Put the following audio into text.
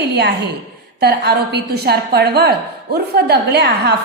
केली आहे. तर आरोपी तुषार पडवळ उर्फ दगड्या हा.